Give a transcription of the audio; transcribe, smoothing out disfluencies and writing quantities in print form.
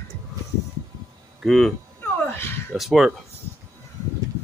Good. Let's work.